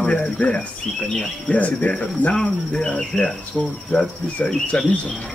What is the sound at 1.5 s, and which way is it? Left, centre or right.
Cricket, left.